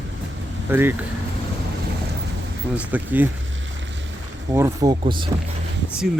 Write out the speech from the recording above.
Рік. Ось такі Ford Focus. Ціни.